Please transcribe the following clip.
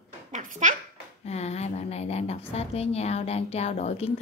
Đọc sách. À, hai bạn này đang đọc sách với nhau, đang trao đổi kiến thức.